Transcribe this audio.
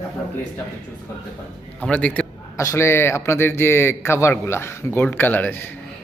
আপনার প্লেসটা আপনি চুজ করতে পারেন। আমরা দেখতে আসলে আপনাদের যে কাভারগুলা গোল্ড কালারের।